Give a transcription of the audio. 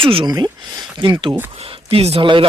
জমি, কিন্তু পিচ ঢালাই।